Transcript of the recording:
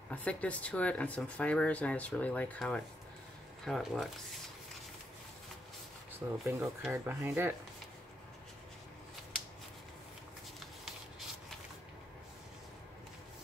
A thickness to it and some fibers, and I just really like how it looks. Just a little bingo card behind it.